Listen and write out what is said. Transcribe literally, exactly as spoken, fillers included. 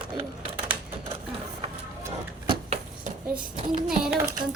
അയ്യോ. ആ. Guys, എനിക്ക് നേരെ വെക്കാൻ.